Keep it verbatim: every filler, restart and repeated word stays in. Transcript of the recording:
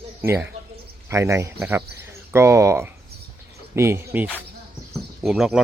เนี่ย ภายในนะครับ ก็ นี่มี ปุ่มล็อก